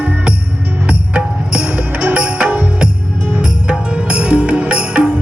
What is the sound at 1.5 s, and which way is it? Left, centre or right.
Music, right.